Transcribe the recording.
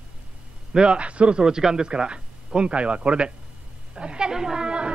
ではそろそろ時間ですから、今回はこれで。お疲れ様。